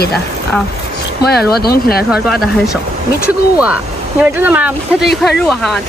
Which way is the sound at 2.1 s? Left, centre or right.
Centre.